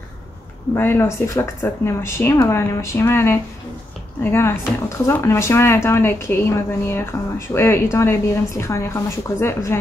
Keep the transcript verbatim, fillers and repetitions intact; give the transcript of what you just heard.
בא לי להוסיף לה קצת נמשים, אבל הנמשים האלה, רגע, נעשה עוד חזור. הנמשים האלה יותר מדי כהים, אז אני אלך על משהו, אה, יותר מדי בהירים, סליחה, אני אלך על משהו כזה.